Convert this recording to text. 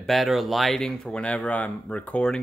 Better lighting for whenever I'm recording.